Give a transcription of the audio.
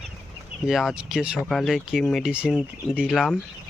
যে আজকে সকালে কি মেডিসিন দিলাম।